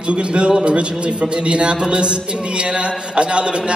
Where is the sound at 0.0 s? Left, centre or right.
Right.